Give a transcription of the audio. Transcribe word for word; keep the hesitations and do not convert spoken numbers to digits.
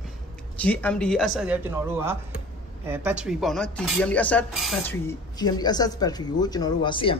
G M D S S ရဲ့ကျွန်တော်တို့ကအဲ battery ပေါ့နော်ဒီ G M D S S battery G M D S S battery ကိုကျွန်တော်တို့ကစစ်ရ။